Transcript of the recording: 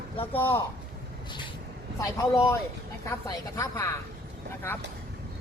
แล้วก็ ใส่เพลาลอยนะครับ ใส่กระทะผ่านะครับ